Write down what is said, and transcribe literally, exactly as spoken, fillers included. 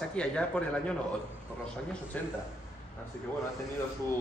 Allá por el año no, por los años ochenta. Así que bueno, ha tenido su